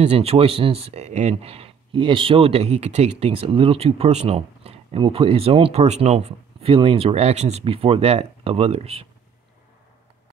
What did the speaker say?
And choices, and he has showed that he could take things a little too personal and will put his own personal feelings or actions before that of others.